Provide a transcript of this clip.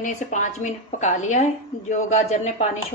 मैंने इसे 5 मिनट पका लिया है। जो गाजर ने पानी।